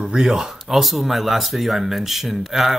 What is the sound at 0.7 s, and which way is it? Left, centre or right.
Speech, centre.